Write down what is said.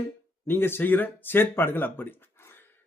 நீங்க செய்கிற செயற்பாடுகள் அப்படி.